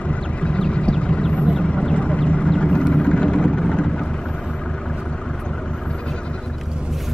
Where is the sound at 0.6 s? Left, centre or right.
Left.